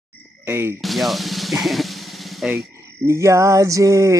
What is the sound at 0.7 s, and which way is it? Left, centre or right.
Speech, centre.